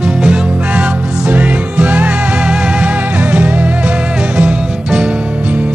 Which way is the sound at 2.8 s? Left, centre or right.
Right.